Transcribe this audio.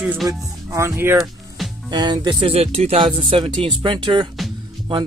Issues with on here, and this is a 2017 Sprinter.